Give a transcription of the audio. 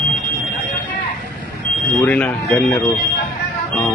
ಊರಿನ ಗಣ್ಯರು.